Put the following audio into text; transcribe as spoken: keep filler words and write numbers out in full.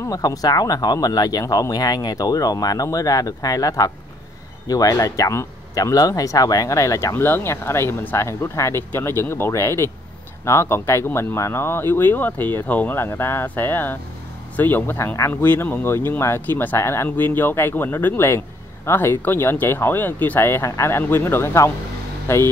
Không sáu nè, hỏi mình là dạng thọ mười hai ngày tuổi rồi mà nó mới ra được hai lá thật, như vậy là chậm chậm lớn hay sao bạn? Ở đây là chậm lớn nha. Ở đây thì mình xài hàng rút hai đi cho nó vững cái bộ rễ đi. Nó còn cây của mình mà nó yếu yếu thì thường là người ta sẽ sử dụng cái thằng Anwin đó mọi người. Nhưng mà khi mà xài anh Anwin vô cây của mình nó đứng liền. Nó thì có nhiều anh chị hỏi kêu xài thằng anh Anwin có được hay không, thì.